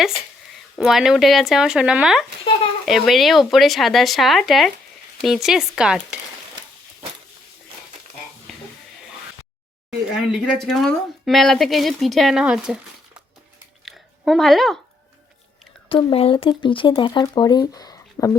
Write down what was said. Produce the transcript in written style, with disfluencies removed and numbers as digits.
ওয়ানে উঠে গেছে আমার সোনামা। এবারে ওপরে সাদা শার্ট আর নিচে স্কার্ট। আমি লিখে রাখছি কেন বলো? মেলা থেকে এই যে পিঠে আনা হচ্ছে। ও ভালো। তো মেলাতে পিঠে দেখার পরেই আমি।